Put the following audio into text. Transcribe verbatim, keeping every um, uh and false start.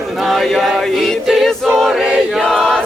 І ти, зоре.